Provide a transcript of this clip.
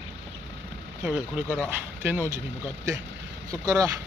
というわけで、これから天王寺に向かって、そこから。